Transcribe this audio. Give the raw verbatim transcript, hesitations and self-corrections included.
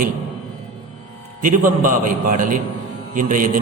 திருவெம்பாவை பாடலில் இன்றைய.